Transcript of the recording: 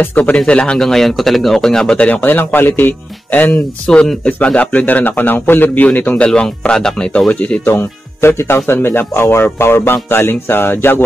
Test ko pa rin sila hanggang ngayon kung talagang okay nga ba talaga yung kanilang quality. And soon is mag-upload na rin ako ng full review nitong dalawang product na ito, which is itong 30,000 mAh power bank galing sa Jaguar.